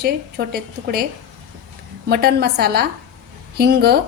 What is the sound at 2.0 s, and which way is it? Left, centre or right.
A woman's voice, centre.